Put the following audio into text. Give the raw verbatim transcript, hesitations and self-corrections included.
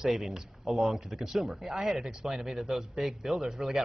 Savings along to the consumer. Yeah, I had it explained to me that those big builders really got